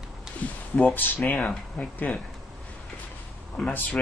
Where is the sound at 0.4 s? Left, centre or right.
Left.